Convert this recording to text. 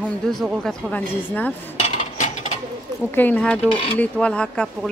2.99. وكاين هادو les toiles هكا pour.